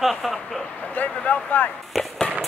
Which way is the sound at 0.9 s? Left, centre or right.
Left.